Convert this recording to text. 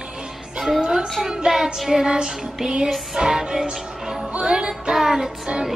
So what you bet that I could be a savage? Would've thought it.